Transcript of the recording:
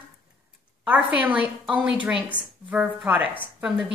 Our family only drinks Verve products from the